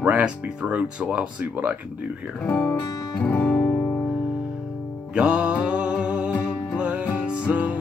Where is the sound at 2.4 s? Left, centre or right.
Left.